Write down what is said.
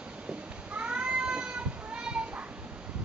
あー、取られた。